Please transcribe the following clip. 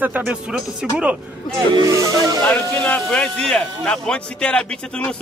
Travessura tu segurou. Claro que não é poesia. Na ponte de Terabítia tu não.